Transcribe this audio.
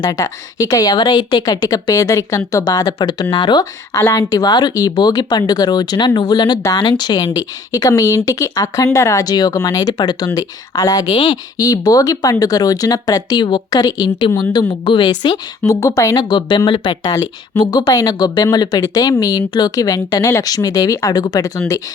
ఇక ఎవరైతే కటిక పేదరికంతో బాధపడుతున్నారో అలాంటి వారు ఈ భోగి పండుగ రోజున నువ్వులను దానం చేయండి. ఇక మీ ఇంటికి అఖండ రాజయోగం అనేది పడుతుంది. అలాగే ఈ భోగి పండుగ రోజున ప్రతి ఒక్కరి ఇంటి ముందు ముగ్గు వేసి ముగ్గు పైన గొబ్బెమ్మలు పెట్టాలి. ముగ్గు పైన గొబ్బెమ్మలు పెడితే మీ ఇంట్లోకి వెంటనే లక్ష్మీదేవి అడుగు పెడుతుంది.